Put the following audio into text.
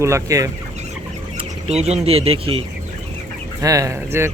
গুলাকে একটু ওজন দিয়ে দেখি, হ্যাঁ, যে।